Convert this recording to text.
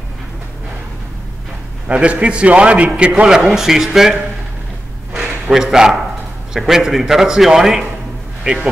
La descrizione di che cosa consiste questa sequenza di interazioni e